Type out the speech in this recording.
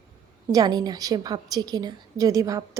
জানি না সে ভাবছে কি না, যদি ভাবতো।